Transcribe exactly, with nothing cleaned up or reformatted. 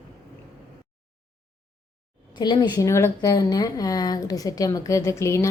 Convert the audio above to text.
ചില മെഷീനുകളൊക്കെ തന്നെ റിസെറ്റ് നമുക്ക് ഇത് ക്ലീൻ.